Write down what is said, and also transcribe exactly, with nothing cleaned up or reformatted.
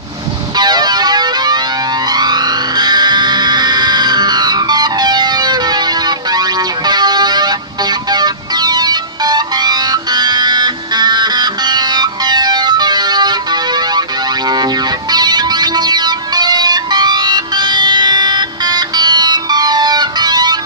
(no speech)